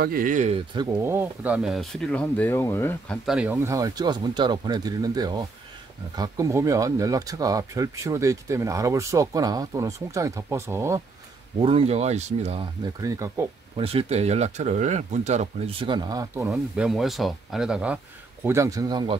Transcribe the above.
되고 그 다음에 수리를 한 내용을 간단히 영상을 찍어서 문자로 보내드리는데요. 가끔 보면 연락처가 별표로 되어 있기 때문에 알아볼 수 없거나 또는 송장이 덮어서 모르는 경우가 있습니다. 네, 그러니까 꼭 보내실 때 연락처를 문자로 보내주시거나 또는 메모해서 안에다가 고장 증상과